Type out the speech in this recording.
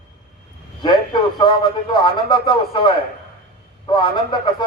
जयंती उत्सवामध्ये जो आनंदाचा उत्सव आहे, तो आनंद कसा.